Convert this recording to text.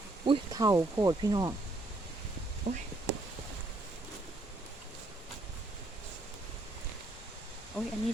อุ้ย เฒ่าโพดพี่น้อง โอ้ย โอ้ย อันนี้